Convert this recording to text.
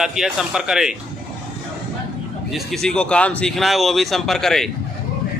आती है, संपर्क करें। जिस किसी को काम सीखना है वो भी संपर्क करे।